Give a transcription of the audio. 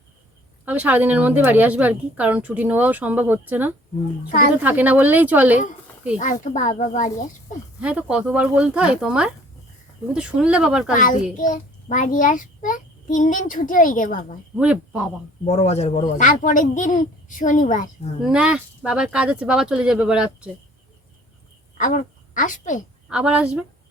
কালকে সারাদিনের মধ্যে বাড়ি আসবে আর কি, কারণ ছুটি নেওয়াও সম্ভব হচ্ছে না, ছুটি তো থাকে না বললেই চলে। কি? কালকে বাবা বাড়ি আসবে? হ্যাঁ, তো কতবার বলতে হয় তোমার, তুমি তো শুনলে বাবার কাছ দিয়ে। কালকে বাড়ি আসবে, 3 দিন ছুটি হয়ে গেছে বাবা। ওরে বাবা, বড় বাজার, বড় বাজার। তারপরের দিন শনিবার। না, বাবার কাজ আছে, বাবা চলে যাবে এবার রাত্রে। আবার আসবে? আবার আসবে।